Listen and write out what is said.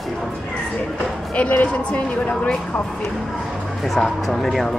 Sì. E le recensioni dicono great coffee. Esatto, vediamo.